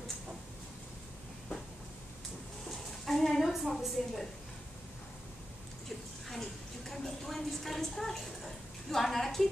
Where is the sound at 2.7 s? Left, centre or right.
Centre.